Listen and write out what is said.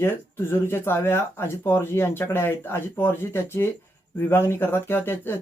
तिजोरीच्या चाव्या अजित पवारजी यांच्याकडे आहेत. अजित पवारजी त्याची विभागणी करतात किंवा.